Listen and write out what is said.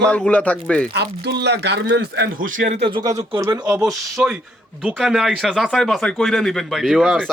মালগুলা থাকবে। Abdullah garments and হুশিয়ারিতে যোগাযোগ করবেন, অবশ্যই দোকানে আইসা যাচাই বাছাই কইরা নিবেন ভাই, ঠিক আছে? ভিউয়ার্স।